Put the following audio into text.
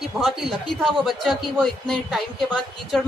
बहुत ही लकी था वो बच्चा कि वो इतने टाइम के बाद कीचड़।